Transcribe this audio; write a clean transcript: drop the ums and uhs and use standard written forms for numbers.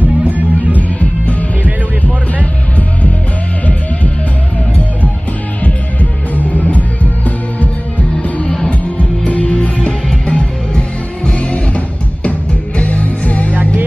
Nivel uniforme. Y aquí